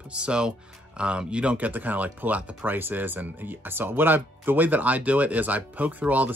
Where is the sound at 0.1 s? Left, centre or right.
Centre.